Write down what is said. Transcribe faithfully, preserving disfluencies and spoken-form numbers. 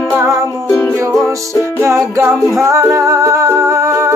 Among Diyos nga gamhanan.